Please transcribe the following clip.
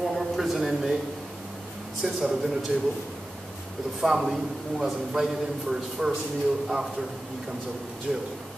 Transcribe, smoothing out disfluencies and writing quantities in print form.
Former prison inmate sits at a dinner table with a family who has invited him for his first meal after he comes out of jail.